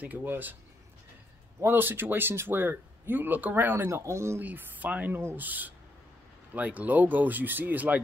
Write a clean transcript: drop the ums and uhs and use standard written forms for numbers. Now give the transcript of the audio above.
Think it was. One of those situations where you look around and the only finals like logos you see is like